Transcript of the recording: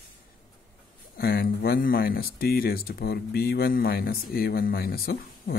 and 1 minus t raised to power b1 minus a1 minus of 1.